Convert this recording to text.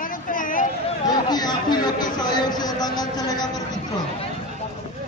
क्योंकि आप ही लोग के सहयोग से दंगल चलेगा मेरे मित्रों।